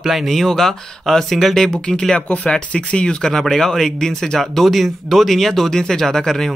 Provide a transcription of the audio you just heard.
Apply नहीं होगा। Single day booking के लिए आपको फ्लैट 6 ही यूज़ करना पड़ेगा और एक दिन से 2 दिन या 2 दिन से ज़्यादा करने होंगे।